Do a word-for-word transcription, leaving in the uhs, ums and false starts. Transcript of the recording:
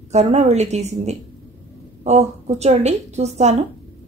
కరుణ వెళ్ళి తీసింది. ఓహ్, కూర్చోండి, చూస్తాను.